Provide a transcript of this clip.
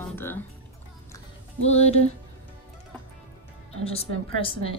On the wood, I've just been pressing it.